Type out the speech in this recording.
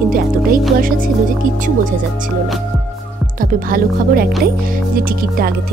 কিন্তু এতটাই কুয়াশা ছিল যে কিচ্ছু বোঝা যাচ্ছিল না। তবে ভালো খবর একটাই যে টিকিটটা আগে থেকে।